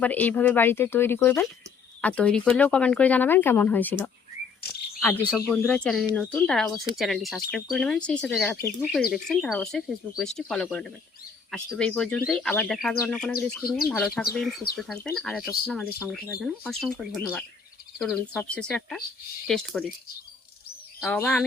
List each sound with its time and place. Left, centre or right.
0.0 s speech: centre
5.0 s speech: centre
21.0 s speech: centre